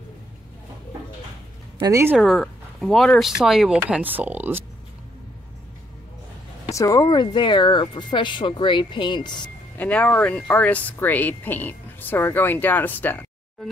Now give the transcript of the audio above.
Now these are water-soluble pencils. So over there are professional grade paints, and now we're in artist grade paint. So we're going down a step.